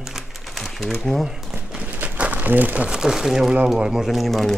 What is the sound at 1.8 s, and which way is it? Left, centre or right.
Crumpling, right.